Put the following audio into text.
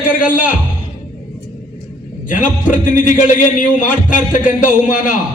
ಜನಪ್ರತಿನಿಧಿಗಳಿಗೆ ನೀವು ಮಾಡ್ತಾ ಇರ್ತಕ್ಕಂಥ ಅವಮಾನ.